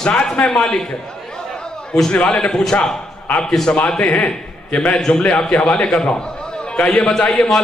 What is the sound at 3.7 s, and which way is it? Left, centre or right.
A man's voice, left.